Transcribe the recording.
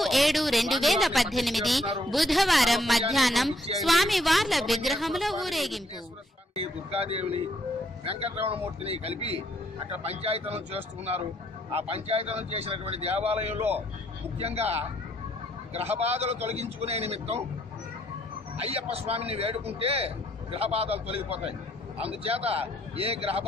7/2018 బుధవారం మధ్యాహ్నం స్వామివార్ల విగ్రహముల ఊరేగింపు. దుర్గాదేవిని, వెంకటరమణమూర్తిని కలిపి అక్కడ పంచాయతనం చేస్తున్నారు. ఆ పంచాయతనం చేసినటువంటి దేవాలయంలో ముఖ్యంగా గ్రహబాధలు తొలగించుకునే నిమిత్తం అయ్యప్ప స్వామిని వేడుకుంటే గ్రహబాధలు తొలగిపోతాయి. అందుచేత ఏ గ్రహ